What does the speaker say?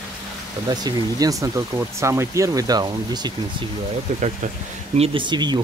Тогда Севью. Единственное, только вот самый первый, да, он действительно Севью, а это как-то не до Севью.